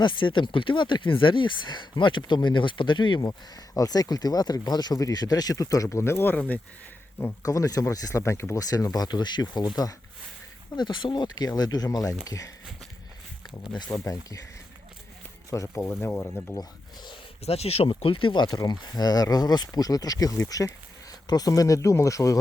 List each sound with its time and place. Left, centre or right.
0.0 s speech: left
3.2 s speech: left
7.4 s speech: left
8.7 s speech: left
13.9 s speech: left
15.4 s speech: left
15.8 s speech: left
16.6 s a sound: left
17.8 s speech: left
18.4 s speech: left